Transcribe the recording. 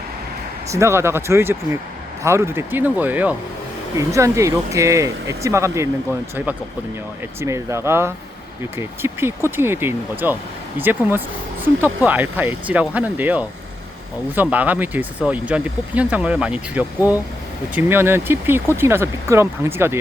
지나가다가 저희 제품이 바로 눈에 띄는 거예요. 인조잔디에 이렇게 엣지 마감되어 있는 건 저희밖에 없거든요. 엣지에다가 이렇게 TP 코팅이 되어 있는 거죠. 이 제품은 순터프 알파 엣지라고 하는데요. 우선 마감이 되어 있어서 인조잔디 뽑힌 현상을 많이 줄였고, 뒷면은 TP 코팅이라서 미끄럼 방지가 되어.